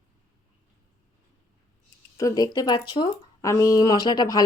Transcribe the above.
তো দেখতে পাচ্ছ আমি মশলাটা ভালো।